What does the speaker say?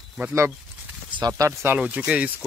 मतलब 7-8 साल हो चुके हैं इसको।